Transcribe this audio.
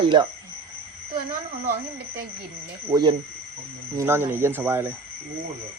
อีกแล้ว ตัวนอนของน้องนี่เป็นแต่ยินเลย โอ้เย็น นี่นอนอยู่นี่เย็นสบายเลย โอ้เหรอ